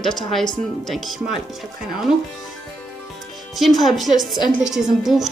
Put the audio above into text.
Vendetta heißen, denke ich mal. Ich habe keine Ahnung. Auf jeden Fall habe ich letztendlich diesem Buch